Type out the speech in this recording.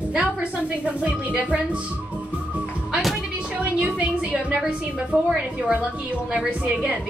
Now for something completely different. I'm going to be showing you things that you have never seen before, and if you are lucky, you will never see again.